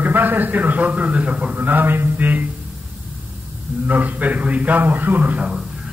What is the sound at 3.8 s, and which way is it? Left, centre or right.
A man's voice, right.